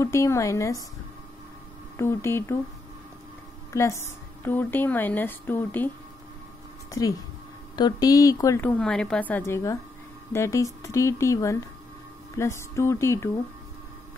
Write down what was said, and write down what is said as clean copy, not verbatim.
2t minus 2t2 plus 2t minus 2t3। तो t equal to हमारे पास आ जाएगा that is 3t1 plus 2t2।